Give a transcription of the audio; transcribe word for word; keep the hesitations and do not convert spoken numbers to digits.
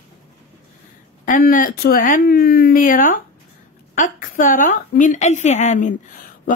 أن تعمر أكثر من ألف عام.